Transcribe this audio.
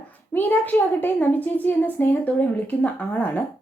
മീനാക്ഷി ആകട്ടെ നമിച്ചേച്ചി എന്ന സ്നേഹത്തോടെ വിളിക്കുന്ന ആളാണ്.